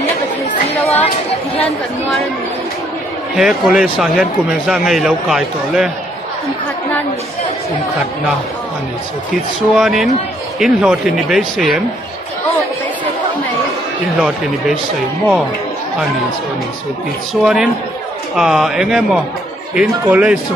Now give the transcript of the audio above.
La pe thei si lo a, tihian kan nuar a ni. He college ah hian kum engzah nge i lo kai tawh le? Kum khatna a ni. Kum khatna a ni chu. Tichuanin in hlawhtlin i beisei em? Aw, ka beisei khawp mai. In hlawhtlin i beisei maw? A ni chu, a ni chu. Tichuanin eng emaw in college.